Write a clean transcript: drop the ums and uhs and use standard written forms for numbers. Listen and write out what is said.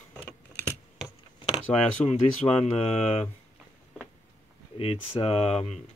So I assume this one it's